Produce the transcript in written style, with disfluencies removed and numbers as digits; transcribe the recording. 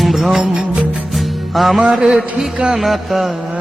ভ্রম আমার ঠিকানা।